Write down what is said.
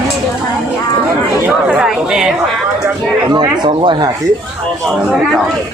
แม่ 250